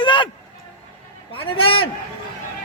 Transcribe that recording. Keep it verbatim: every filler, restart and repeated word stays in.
পানি দেন।